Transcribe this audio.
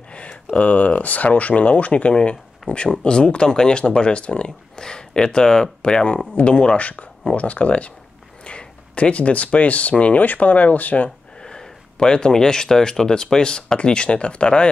с хорошими наушниками. В общем, звук там, конечно, божественный. Это прям до мурашек, можно сказать. Третий Dead Space мне не очень понравился, поэтому я считаю, что Dead Space отличная, это вторая.